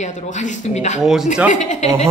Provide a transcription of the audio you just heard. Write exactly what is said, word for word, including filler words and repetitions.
하도록 하겠습니다. 오, 오 진짜? 어.